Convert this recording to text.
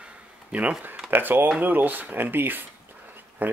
You know, that's all noodles and beef. And